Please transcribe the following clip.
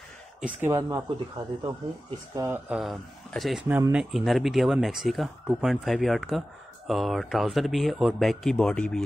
इसके बाद मैं आपको दिखा देता हूँ इसका। अच्छा, इसमें हमने इनर भी दिया हुआ है मैक्सी का 2.5 यार्ड का, और ट्राउज़र भी है और बैक की बॉडी भी।